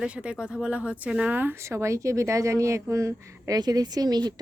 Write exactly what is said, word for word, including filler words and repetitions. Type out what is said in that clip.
সাথে কথা বলা হচ্ছে না, সবাইকে বিদায় জানিয়ে এখন রেখে দিচ্ছি। মিহিরটা।